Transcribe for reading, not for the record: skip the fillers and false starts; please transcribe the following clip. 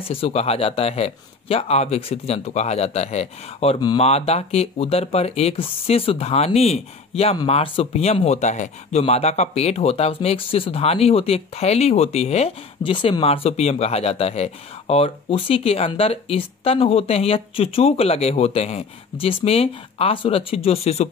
शिशु कहा जाता है या अविकसित जंतु कहा जाता है। और मादा के उदर पर एक शिशुधानी या मार्सुपियम होता है। जो मादा का पेट होता है उसमें एक शिशुधानी होती है, एक थैली होती है जिसे मार्सुपियम कहा जाता है। और उसी के अंदर स्तन होते हैं या चुचूक लगे होते हैं, जिसमें असुरक्षित जो शिशु।